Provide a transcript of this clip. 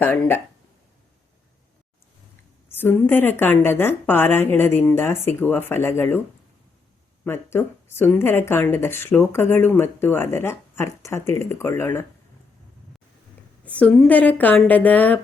ಕಾಂಡ. ಸುಂದರಕಾಂಡದ ಪಾರಾಯಣದಿಂದ ಸಿಗುವ ಫಲಗಳು ಮತ್ತು ಸುಂದರಕಾಂಡದ ಶ್ಲೋಕಗಳು ಮತ್ತು ಅದರ ಅರ್ಥ ತಿಳಿದುಕೊಳ್ಳೋಣ. ಸುಂದರಕಾಂಡದ.